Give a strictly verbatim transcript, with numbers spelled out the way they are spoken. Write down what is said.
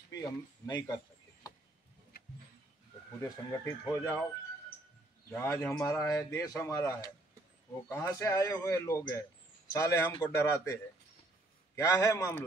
भी हम नहीं कर सकते। तो पूरे संगठित हो जाओ। जहाज हमारा है, देश हमारा है। वो कहाँ से आए हुए लोग हैं, साले हमको डराते हैं। क्या है मामला?